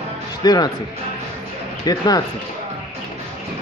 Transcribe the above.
14, 15.